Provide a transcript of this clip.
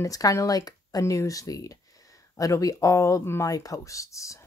It's kind of like a news feed. It'll be all my posts.